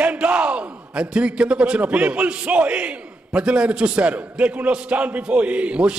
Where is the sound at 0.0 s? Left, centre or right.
Centre.